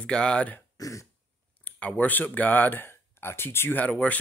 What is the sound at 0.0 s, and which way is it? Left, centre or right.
Speech, centre.